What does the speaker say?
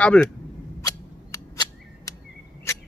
Kabel.